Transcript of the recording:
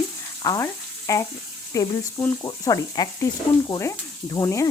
আর 1 table spoon, sorry, 1 teaspoon করে ধনে।